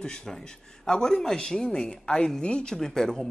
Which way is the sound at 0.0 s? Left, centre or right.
Centre.